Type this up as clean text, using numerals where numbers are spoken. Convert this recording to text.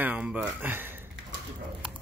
Down, but.